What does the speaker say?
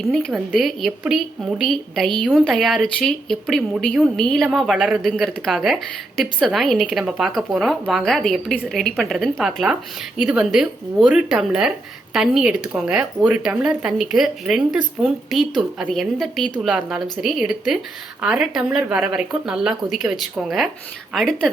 இன்னைக்கு வந்து எப்படி முடி டையும் தயாரித்து எப்படி முடியும் நீளமாக வளர்றதுங்கிறதுக்காக டிப்ஸை தான் இன்னைக்கு நம்ம பார்க்க போகிறோம். வாங்க அதை எப்படி ரெடி பண்ணுறதுன்னு பார்க்கலாம். இது வந்து ஒரு டம்ளர் தண்ணி எடுத்துக்கோங்க. ஒரு டம்ளர் தண்ணிக்கு 2 ஸ்பூன் டீ தூள், அது எந்த டீ தூளாக இருந்தாலும் சரி, எடுத்து அரை டம்ளர் வர வரைக்கும் நல்லா கொதிக்க வச்சுக்கோங்க. அடுத்ததாக